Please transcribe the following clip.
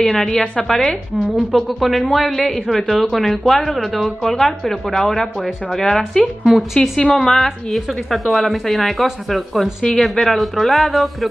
Llenaría esa pared un poco con el mueble y sobre todo con el cuadro, que lo tengo que colgar, pero por ahora pues se va a quedar así. Muchísimo más, y eso que está toda la mesa llena de cosas, pero consigues ver al otro lado. Creo